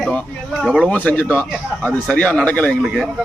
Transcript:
எவ்வளவோ செஞ்சிட்டோம், அது சரியா நடக்கலை எங்களுக்கு.